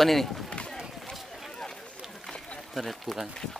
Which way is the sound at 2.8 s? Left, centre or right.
Centre.